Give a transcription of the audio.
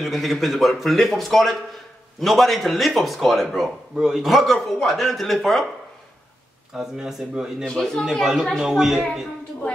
You can take a picture, but for lift up Scarlett, nobody need to lift up Scarlett, bro. Bro, hug her for what? They need to lift her up. As me I say, bro, it never look no way.